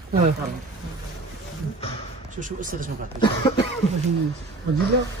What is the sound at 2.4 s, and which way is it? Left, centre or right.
Speech, right.